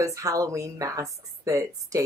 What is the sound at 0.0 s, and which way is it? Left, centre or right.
Speech, right.